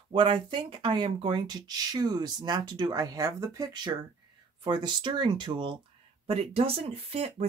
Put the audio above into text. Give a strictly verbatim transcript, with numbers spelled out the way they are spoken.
What I think I am going to choose not to do, I have the picture for the stirring tool, but it doesn't fit with